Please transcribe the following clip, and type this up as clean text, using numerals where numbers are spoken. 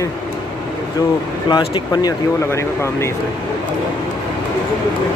जो प्लास्टिक पन्नी होती है वो लगाने का काम नहीं है इसमें।